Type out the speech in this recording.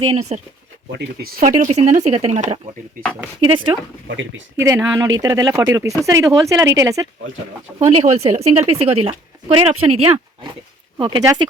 ಏನು ಸರ್? ₹40. 40 ರುಪೀಸಿಂದನೂ ಸಿಗುತ್ತೆ ನಿಮ್ಮ ಹತ್ರ. ₹40. ಇದೆಷ್ಟು? ₹40. ಇದೇನಾ? ನೋಡಿ, ಈ ಥರದ್ದೆಲ್ಲ 40 ರುಪೀಸು. ಸರ್, ಇದು ಹೋಲ್ಸೇಲ, ರಿಟೇಲ sir? Wholesale, wholesale. Only wholesale, single piece ಸಿಗೋದಿಲ್ಲ. ಕೊರಿಯರ್ ಆಪ್ಷನ್ ಇದೆಯಾ? ಐತೆ. ಓಕೆ, ಜಾಸ್ತಿ.